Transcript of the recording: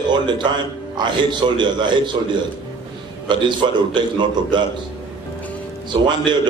All the time, "I hate soldiers, I hate soldiers." But his father will take note of that. So one day.